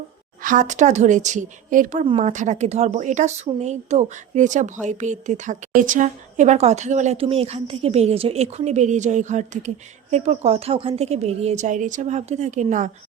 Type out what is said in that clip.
হাতটা ধরেছি, এরপর মাথাটাকে ধরবো। এটা শুনেই তো রেচা ভয় পেতে থাকে। রেচা এবার কথাকে বলে, তুমি এখান থেকে বেরিয়ে যাও, এক্ষুনি বেরিয়ে যাও এই ঘর থেকে। এরপর কথা ওখান থেকে বেরিয়ে যায়। রেচা ভাবতে থাকে, না।